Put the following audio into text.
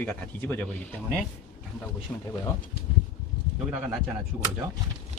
다 뒤집어져 버리기 때문에 이렇게 한다고 보시면 되고요. 여기다가 notch 하나 주고, 그죠?